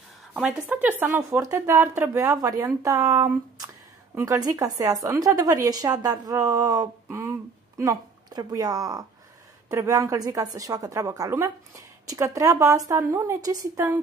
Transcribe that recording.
Am mai testat eu Sanoforte, dar trebuia varianta încălzit ca să iasă. Într-adevăr ieșea, dar nu, trebuia încălzit ca să-și facă treabă ca lume. Ci că treaba asta nu necesită.